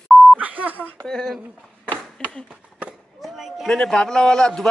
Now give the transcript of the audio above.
मैंने बाबला वाला।